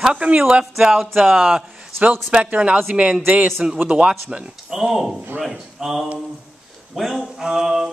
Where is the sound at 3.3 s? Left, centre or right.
Right.